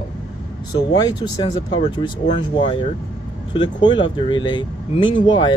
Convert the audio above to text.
So Y2 sends the power through this orange wire to the coil of the relay. Meanwhile,